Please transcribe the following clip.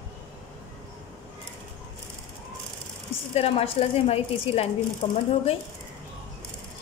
इसी तरह माशाल्लाह से हमारी तीसरी लाइन भी मुकम्मल हो गई।